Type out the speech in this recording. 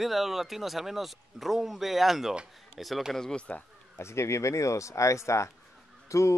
A los latinos al menos rumbeando. Eso es lo que nos gusta. Así que bienvenidos a esta tu.